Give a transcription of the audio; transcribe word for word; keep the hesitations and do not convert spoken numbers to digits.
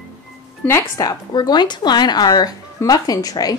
Next up, we're going to line our muffin tray.